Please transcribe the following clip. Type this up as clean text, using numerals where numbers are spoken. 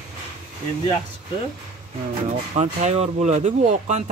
Endi yaxshi chiqdi. Oqqan tayyor bo'ladi. Bu oqqan.